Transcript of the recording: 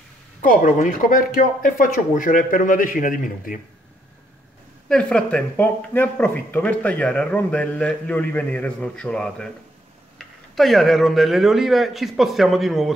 Copro con il coperchio e faccio cuocere per una decina di minuti. Nel frattempo ne approfitto per tagliare a rondelle le olive nere snocciolate. Tagliate a rondelle le olive, ci spostiamo di nuovo.